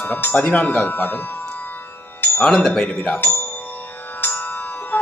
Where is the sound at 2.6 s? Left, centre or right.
Centre.